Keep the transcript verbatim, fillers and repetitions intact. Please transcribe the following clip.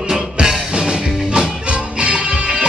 Look back.